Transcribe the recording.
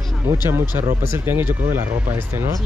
Mucha, mucha ropa. Es el tianguis, yo creo, de la ropa este, ¿no?